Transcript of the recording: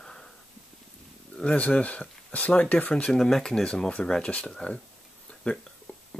There's a slight difference in the mechanism of the register though.